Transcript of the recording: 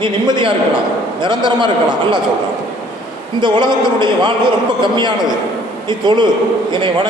நீ நிம்மதியாக இருக்கலாம், நிரந்தரமாக இருக்கலாம். அல்லாஹ் சொல்கிறான், இந்த உலகத்தினுடைய வாழ்வு ரொம்ப கம்மியானது. நீ தொழு, என்னை வண.